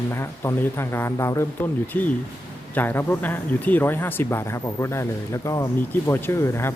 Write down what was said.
นะฮะตอนนี้ทางร้านดาวน์เริ่มต้นอยู่ที่จ่ายรับรถนะฮะอยู่ที่ 150 บาทนะครับออกรถได้เลย แล้วก็มี gift voucher นะครับ